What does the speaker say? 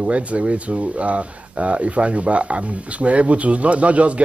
Went away to Ifeanyi Ubah and were able to not just get.